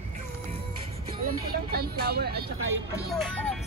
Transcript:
Alam ko lang sunflower at saka yung ano.